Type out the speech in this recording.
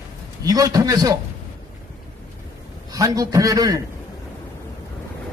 이걸 통해서 한국 교회를.